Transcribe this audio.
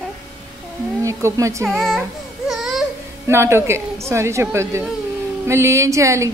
నీకు కోపం వచ్చింది కదా, not okay, sorry చెప్పొద్దు. మళ్ళీ ఏం చేయాలి?